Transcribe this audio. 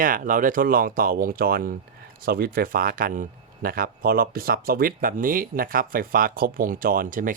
เราได้ทดลองต่อวงจรสวิตช์ไฟฟ้ากันนะครับ พอเราไปสับสวิตช์แบบนี้นะครับ ไฟฟ้าครบวงจรใช่ไหม